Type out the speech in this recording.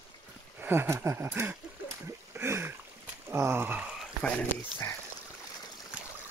Finally.